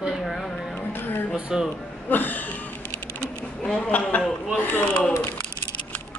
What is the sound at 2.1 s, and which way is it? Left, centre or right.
Speech, left.